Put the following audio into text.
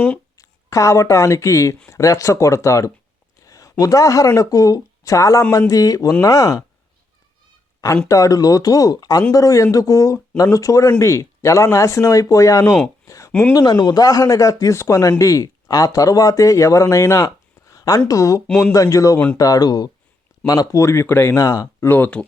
కావటానికి రెచ్చగొడతాడు. ఉదాహరణకు చాలామంది ఉన్నా అంటాడు లోతు, అందరూ ఎందుకు, నన్ను చూడండి ఎలా నాశనం అయిపోయానో, ముందు నన్ను ఉదాహరణగా తీసుకొనండి, ఆ తరువాతే ఎవరినైనా అంటూ ముందంజలో ఉంటాడు మన పూర్వీకుడైన లోతు.